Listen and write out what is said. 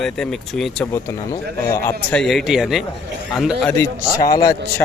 అయితే మీకు చూపించబోతున్నాను అప్సా 80 అని. అది చాలా.